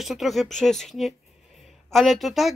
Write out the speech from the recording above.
Jeszcze trochę przeschnie, ale to tak.